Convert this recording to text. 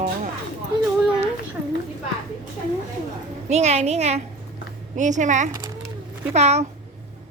ไม่รู้น้องฉัน นี่ไง นี่ไง นี่ใช่ไหมพี่เปา